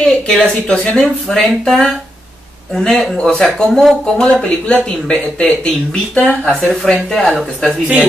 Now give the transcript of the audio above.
Que la situación enfrenta o sea, cómo la película te invita a hacer frente a lo que estás viviendo.